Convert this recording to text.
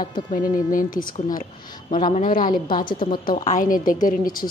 నిర్ణయం తీసుకున్నారు. మనవరాలి బాధ్యత మొత్తం ఆయనే దగ్గరుండి.